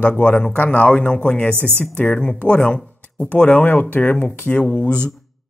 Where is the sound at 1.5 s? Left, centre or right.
Right.